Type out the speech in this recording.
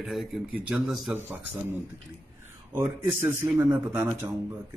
है कि उनकी जल्द अज जल्द पाकिस्तान मुंतकिली। और इस सिलसिले में मैं बताना चाहूंगा कि।